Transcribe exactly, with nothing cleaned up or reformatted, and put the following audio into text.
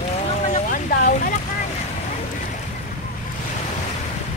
Oh, one down. Palakahan.